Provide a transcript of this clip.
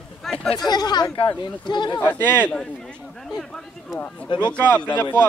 Atent! Luca, prinde poală.